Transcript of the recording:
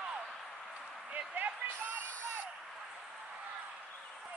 Is everybody ready?